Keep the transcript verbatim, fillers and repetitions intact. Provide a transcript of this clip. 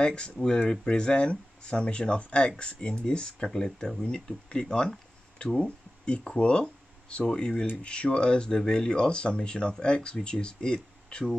X will represent summation of x in this calculator. We need to click on two equal, so it will show us the value of summation of x, which is eight two.